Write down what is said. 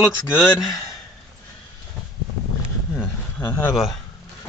Looks good. I have a